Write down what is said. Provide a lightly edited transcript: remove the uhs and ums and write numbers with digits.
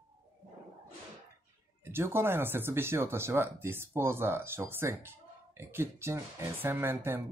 住戸内の設備仕様としては、ディスポーザー、食洗機、キッチン、洗面天